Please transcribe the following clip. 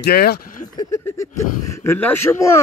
Guerre. Lâche-moi.